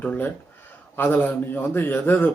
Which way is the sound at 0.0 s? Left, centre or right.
Centre.